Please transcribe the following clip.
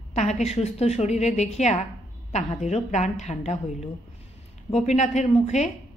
তাহাকে সুস্থ শরীরে দেখিয়া তাহাদেরও প্রাণ ঠান্ডা হইল। গোপীনাথের মুখে।